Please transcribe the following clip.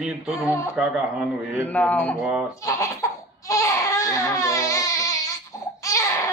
Todo mundo ficar agarrando ele, Não. Ele não gosta. Ele não gosta.